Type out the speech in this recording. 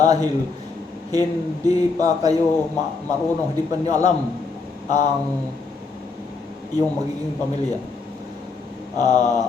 Dahil hindi pa kayo marunong, hindi pa niyo alam ang iyong magiging pamilya.